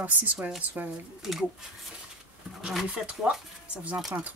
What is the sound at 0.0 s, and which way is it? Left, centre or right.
Speech, right.